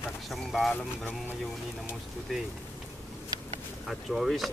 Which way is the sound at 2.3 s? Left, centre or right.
Centre.